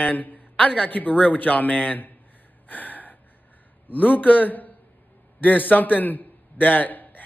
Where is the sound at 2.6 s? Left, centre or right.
Left.